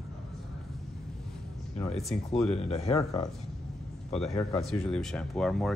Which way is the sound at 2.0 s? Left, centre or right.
Centre.